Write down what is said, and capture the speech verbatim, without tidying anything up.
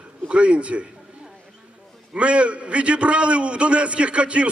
Українці, ми відібрали у донецьких катів.